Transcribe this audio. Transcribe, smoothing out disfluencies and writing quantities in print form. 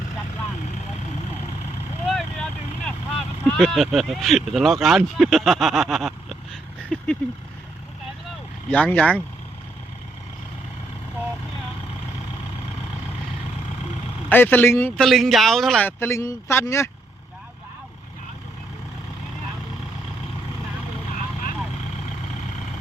จับล่างไว้ถึงหน่อย โอ้ยเวลาดึงเนี่ยผ้ามันพา เดี๋ยวทะเลาะกัน ยัง บอกเนี่ย ไอ้สลิงยาวเท่าไหร่สลิงสั้นไง ยาวยาว